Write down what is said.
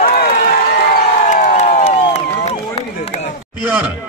6.